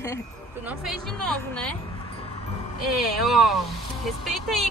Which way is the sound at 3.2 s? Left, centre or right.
Centre.